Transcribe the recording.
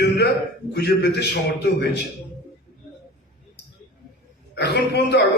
খুঁজে পেতে সমর্থ হয়েছে। এখন পর্যন্ত।